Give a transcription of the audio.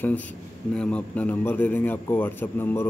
में हम अपना नंबर दे देंगे आपको, व्हाट्सअप नंबर।